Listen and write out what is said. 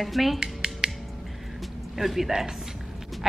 With me, it would be this.